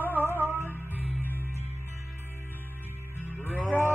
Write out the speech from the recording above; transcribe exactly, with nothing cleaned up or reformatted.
Cry.